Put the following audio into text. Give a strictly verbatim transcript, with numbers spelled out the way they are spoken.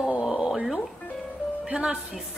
걸로 표현할 수 있어.